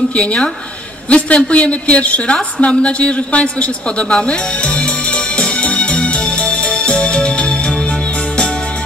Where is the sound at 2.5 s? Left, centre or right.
Left.